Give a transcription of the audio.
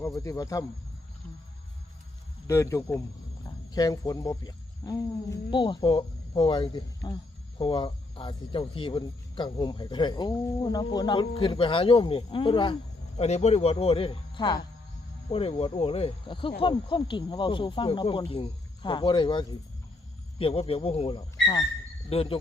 ว่าปฏิบัติธรรม เดินจงกรม ค่ะ แข่งฝนบ่เปียก ปู่ เพราะว่าจังซี่ เพราะว่าอาจสิเจ้าที่เพิ่นกั้งห่มให้ก็ได้ โอ้ เนาะปู่เนาะ เพิ่นขึ้นไปหาโยมนี่ เพิ่นว่า อันนี้บ่ได้อวดโอ้เด้ ค่ะ บ่ได้อวดโอ้เลย ก็คือความจริงเขาเว้าสู่ฟังเนาะปู่ ความจริง ค่ะ ก็บ่ได้ว่าสิเปียกบ่เปียกบ่ฮู้หรอก ค่ะ เดินจง